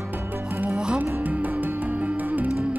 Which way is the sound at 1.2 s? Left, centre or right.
Right.